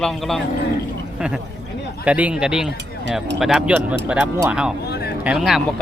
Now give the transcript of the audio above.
ลองกระลอง กระดิ่งกระดิ่งเนี่ยประดับยนต์เพิ่นประดับงัวเฮาให้มันงามกว่า